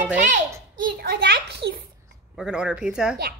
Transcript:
Okay, you order pizza. We're going to order pizza? Yeah.